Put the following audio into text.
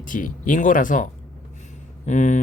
dt인 거라서.